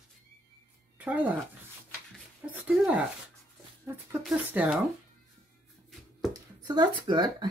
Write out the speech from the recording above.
Try that. Let's do that. Let's put this down. So that's good.